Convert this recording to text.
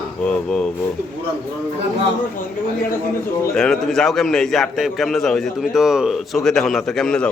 বো বো বো। তাহলে তুমি যাও কেমনে? এই যে আটটায় কেমনে যাও? এই যে তুমি তো চোখে দেখো না, তো কেমনে যাও?